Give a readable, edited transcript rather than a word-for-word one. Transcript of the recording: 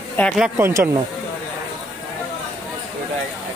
1,55,000।